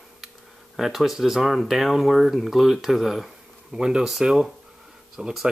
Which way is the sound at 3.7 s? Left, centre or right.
Centre.